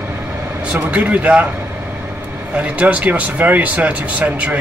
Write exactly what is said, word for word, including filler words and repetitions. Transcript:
So we're good with that, and it does give us a very assertive centering.